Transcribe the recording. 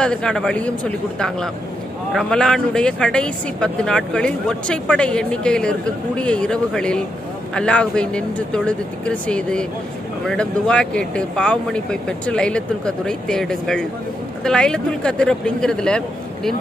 அதற்கான வழியும் சொல்லி கொடுத்தாங்களாம். ரமலானுடைய கடைசி 10 நாட்களில் ஒற்றைப்படை எண்ணிக்கையில் இருக்கக்கூடிய இரவுகளில் அல்லாஹுவை நின்று தொழுது திக்ரு செய்து அவனிடம் துவா கேட்டு பாவமன்னிப்பை பெற்று லைலத்துல் கத்ரை தேடுங்கள். அந்த லைலத்துல் கத்ர் அப்படிங்கிறதுல நின்று